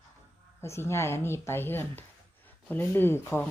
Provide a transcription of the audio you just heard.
ข้อยสิย้ายอันนี้ไปเฮือน ข้อยเลยรื้อของ